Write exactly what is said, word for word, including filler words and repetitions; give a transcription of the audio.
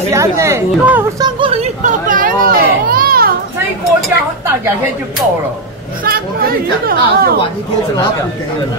哦，砂锅鱼头来了！哇，这一锅加大闸蟹就够了。砂锅鱼头，大蟹碗一贴这个我要补给你。